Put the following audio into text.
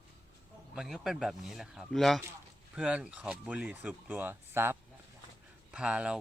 มันก็เป็นแบบนี้แหละครับ เหรอ เพื่อนขอบุหรี่สูบตัวซับ พาเรา